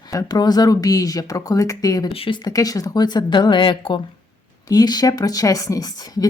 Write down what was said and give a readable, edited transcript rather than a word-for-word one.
Про зарубіжжя, про колективи, щось таке, що знаходиться далеко. І ще про чесність.